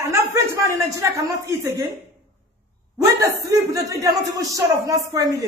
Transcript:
An average man in Nigeria cannot eat again. When they sleep, they are not even sure of one square meal.